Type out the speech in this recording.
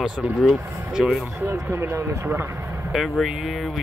Awesome group. Join them. Sleds coming down this rock. Every year we